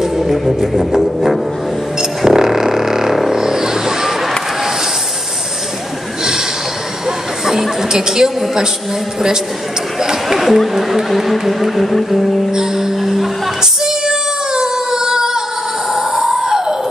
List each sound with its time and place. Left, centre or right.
0.0 s music: centre
2.0 s music: centre
3.3 s vehicle: centre
7.9 s music: centre
10.3 s speech: centre
10.7 s a sound: centre
12.4 s music: centre
13.0 s music: centre
13.6 s female singing: centre
15.9 s a sound: centre